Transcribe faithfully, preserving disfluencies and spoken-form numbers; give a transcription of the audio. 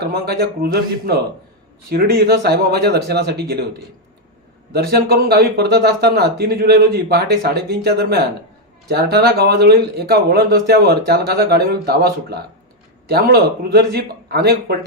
क्रमांकाच्या क्रुझर जीपनं शिर्डी इथं साईबाबाच्या दर्शनासाठी गेले होते. दर्शन करून गावी परतत असताना तीन जुलै रोजी पहाटे साडेतीनच्या दरम्यान चारठाणा गावाजवळील एका वळण रस्त्यावर चालकाचा गाडीवरील ताबा सुटला. त्यामुळं क्रुझर जीप अनेक पलटी.